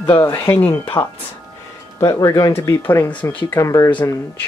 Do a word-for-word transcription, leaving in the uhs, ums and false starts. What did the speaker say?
The hanging pots. But we're going to be putting some cucumbers and